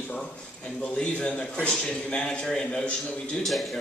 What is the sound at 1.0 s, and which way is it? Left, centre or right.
A man's voice, centre.